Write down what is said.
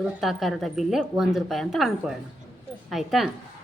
ವೃತ್ತಾಕಾರದ ಬಿಲ್ಲೆ 1 ರೂಪಾಯಿ ಅಂತ ಅಂದ್ಕೊಳ್ಳೋಣ, ಆಯಿತಾ?